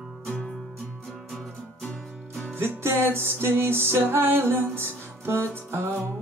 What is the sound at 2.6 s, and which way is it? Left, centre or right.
Music, right.